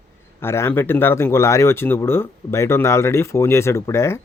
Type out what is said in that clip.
ఆ ర్యాంప్ పెట్టిన తర్వాత ఇంకో లారీ వచ్చింది, ఇప్పుడు బయట ఉంది ఆల్రెడీ, ఫోన్ చేశాడు ఇప్పుడే.